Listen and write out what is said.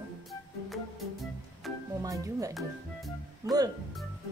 Mau maju nggak dia? Bul.